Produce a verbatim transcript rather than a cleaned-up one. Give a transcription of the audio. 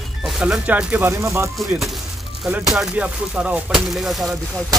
और colour chart के बारे में बात करूँ, ये देखो कलर चार्ट भी आपको सारा ओपन मिलेगा, सारा दिखा।